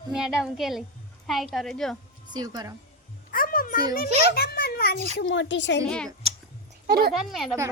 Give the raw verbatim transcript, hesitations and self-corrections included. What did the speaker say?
Madam કેલી હાય કરો જો. શિવ કરો. આ મમ્મા, મેડમ બનવાની છું મોટી થઈને. બધાને મેડમ.